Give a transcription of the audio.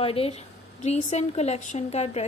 Recent collection का dress.